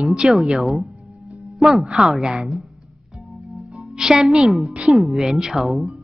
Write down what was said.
旧游，孟浩然。山命听猿愁。